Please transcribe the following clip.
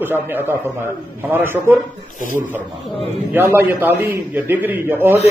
कुछ आपने अता फरमाया, हमारा शुक्र कबूल फरमा। या अल्लाह, ये तालीम, ये डिग्री, ये ओहदे।